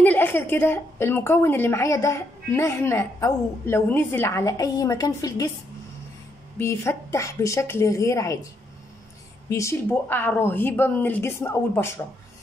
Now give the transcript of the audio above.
من الآخر كده المكون اللي معايا ده مهما أو لو نزل على اي مكان في الجسم بيفتح بشكل غير عادي، بيشيل بقع رهيبة من الجسم أو البشرة.